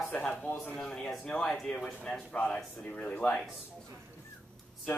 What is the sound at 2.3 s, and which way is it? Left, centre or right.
Speech, left.